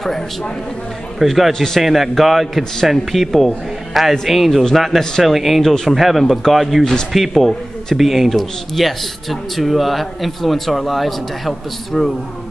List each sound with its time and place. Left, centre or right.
1.2 s speech: centre
1.5 s a man's voice: centre
1.8 s speech: centre
6.8 s a man's voice: centre
7.1 s speech: centre